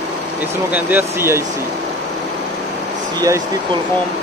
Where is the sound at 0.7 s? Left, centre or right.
Centre.